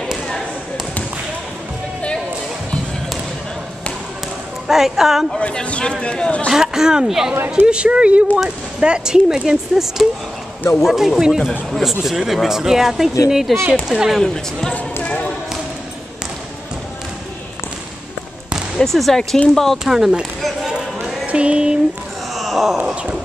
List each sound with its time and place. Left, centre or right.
4.6 s a woman's voice: centre
5.4 s a man's voice: left
6.5 s speech: centre
14.2 s speech: centre
15.0 s basketball bounce: left
18.8 s speech: centre
19.9 s speech: centre
20.6 s a sound: centre
21.3 s speech: right
22.3 s groan: centre